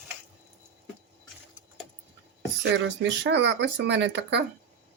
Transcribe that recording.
Все розмішала. Ось у мене така.